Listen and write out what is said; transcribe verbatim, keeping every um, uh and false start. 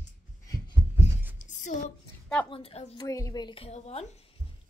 So that one's a really, really cool one.